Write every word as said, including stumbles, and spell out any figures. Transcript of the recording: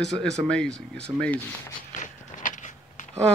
It's, it's amazing. It's amazing.